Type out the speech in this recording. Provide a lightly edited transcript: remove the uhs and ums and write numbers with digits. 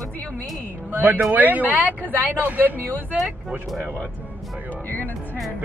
What do you mean? Like, but the way you're mad because I know good music? Which way am I turning? You're gonna turn.